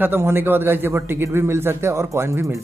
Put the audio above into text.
खत्म होने के बाद गाइस यहाँ पर टिकट भी मिल सकते हैं और कॉइन भी मिल।